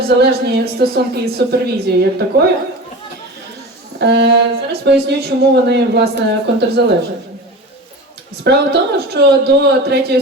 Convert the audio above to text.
Залежні стосунки із супервізією як такою. Зараз поясню, чому вони, власне, контрзалежні. Справа в тому, що до Третьої